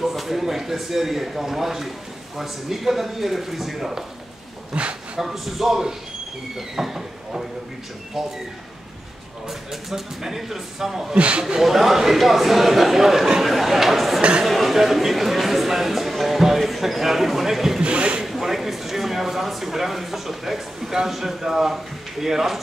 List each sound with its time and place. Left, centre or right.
0.1 s speech: centre
4.7 s a sound: right
5.2 s speech: centre
9.5 s speech: centre
11.1 s speech: right
11.4 s speech: centre
17.8 s zipper: right
18.2 s speech: centre